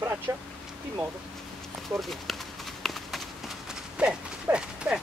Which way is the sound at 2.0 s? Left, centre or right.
Centre.